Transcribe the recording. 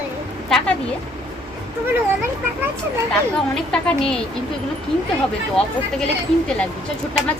টাকা দিয়ে। তোমার অনেক টাকা আছে নাকি? টাকা অনেক টাকা নেই, কিন্তু এগুলো কিনতে হবে তো, অফ করতে গেলে কিনতে লাগবে। চল ছোট্ট।